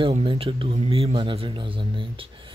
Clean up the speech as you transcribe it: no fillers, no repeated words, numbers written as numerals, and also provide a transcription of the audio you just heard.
Realmente eu dormi maravilhosamente.